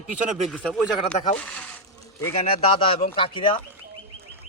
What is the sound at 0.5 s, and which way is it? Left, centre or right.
Speech, centre.